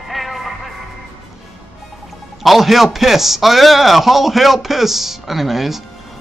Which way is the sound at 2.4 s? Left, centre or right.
Centre.